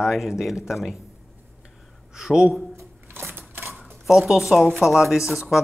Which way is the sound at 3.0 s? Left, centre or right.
Right.